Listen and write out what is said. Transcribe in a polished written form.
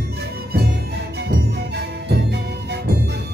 (no speech)